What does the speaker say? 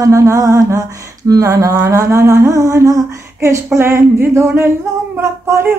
Na na na na na na na na na na, che splendido nell'ombra appare.